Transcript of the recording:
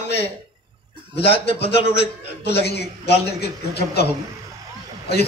में विलायत में 15 रोड़े तो लगेंगे डालने की क्षमता होगी। और ये।